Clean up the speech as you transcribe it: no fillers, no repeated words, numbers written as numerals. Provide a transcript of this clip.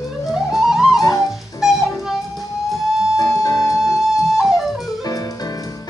(no speech)